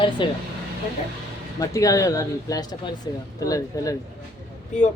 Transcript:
పారిసేగా. అంటే? మట్టి కాదు కదా అది, ప్లాస్టర్ పారిసేగా, తెల్లది తెల్లది. పిఓ.